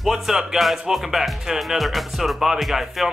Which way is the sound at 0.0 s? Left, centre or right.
Centre.